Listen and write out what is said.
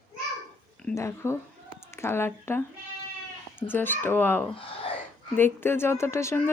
দেখো কালারটা just wow, দেখতেও যতটা সুন্দর।